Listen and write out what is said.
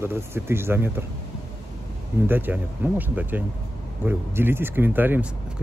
До 20 тысяч за метр не дотянет. Ну, может, и дотянет. Говорю, делитесь комментарием.